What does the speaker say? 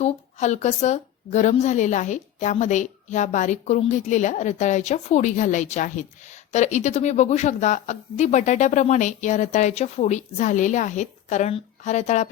तूप हलकसं गरम झालेलं आहे, त्यामध्ये ह्या बारीक करून घेतलेल्या रताळ्याच्या फोडी घालायच्या आहेत. तर इथे तुम्ही बघू शकता, अगदी बटाट्याप्रमाणे या रताळ्याच्या फोडी झालेल्या आहेत, कारण हा रताळा.